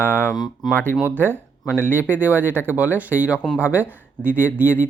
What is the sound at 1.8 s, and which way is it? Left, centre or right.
Speech, right.